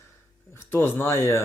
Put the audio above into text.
Хто знає.